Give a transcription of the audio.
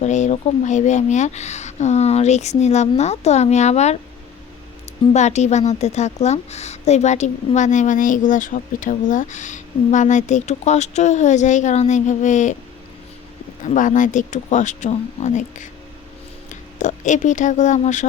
পারে, এরকম ভেবে আমি আর রিস্ক নিলাম না। তো আমি আবার বাটি বানাতে থাকলাম। তো এই বাটি বানায় বানায় এগুলা সব পিঠাগুলা বানাইতে একটু কষ্টই হয়ে যায়, কারণ এইভাবে বানাইতে একটু কষ্ট অনেক। তো এই পিঠাগুলো আমার সব।